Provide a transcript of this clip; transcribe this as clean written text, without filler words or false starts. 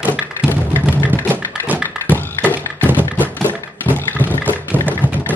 (no speech)